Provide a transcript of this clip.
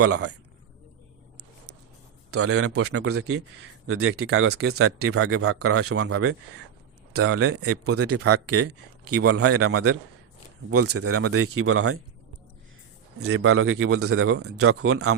বলা হয়? তাহলে এখানে প্রশ্ন করছে কি, যদি একটি কাগজকে চারটি ভাগে ভাগ করা হয় সমানভাবে, তাহলে এই প্রতিটি ভাগকে কি বলা হয়, এটা আমাদের বলছে। তাহলে আমরা দেখি কী বলা হয়। যে বালকে কি বলতেছে দেখো, যখন।